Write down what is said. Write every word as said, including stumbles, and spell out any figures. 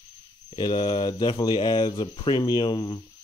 It uh, definitely adds a premium.